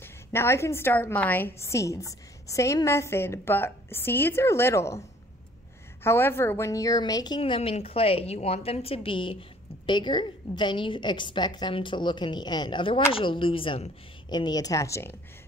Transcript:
Now I can start my seeds. Same method, but seeds are little. However, when you're making them in clay, you want them to be bigger than you expect them to look in the end. Otherwise, you'll lose them in the attaching.